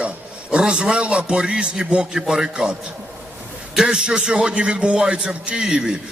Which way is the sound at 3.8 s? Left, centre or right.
Centre.